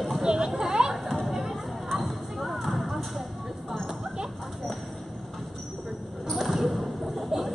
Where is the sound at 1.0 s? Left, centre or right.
Centre.